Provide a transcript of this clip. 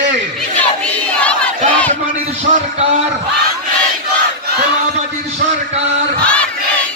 কাটমানির সরকার, তোলাবাজির সরকার।